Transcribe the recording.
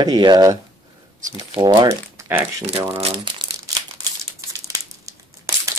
Some full art action going on.